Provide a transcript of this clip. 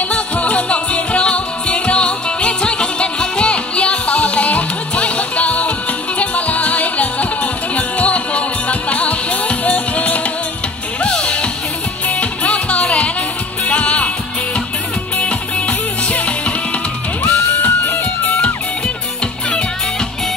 มาขอน้องสิรอสิรอเรียกชายกันเป็นหักแท้อย่าต่อแหลคือชายคนเก่าเจ็บมาลายแล้วเจ้าอย่างโง่โคงตามตามเดิน ห้ามตอแหลนะ จ้า